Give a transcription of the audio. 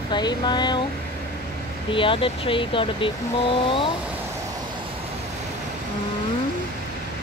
Female. The other tree got a bit more.